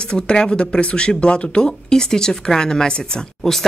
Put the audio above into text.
Трябва да пресуши блатото, изтича в края на месеца.